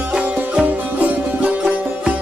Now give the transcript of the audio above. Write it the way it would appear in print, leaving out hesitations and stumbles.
(no speech)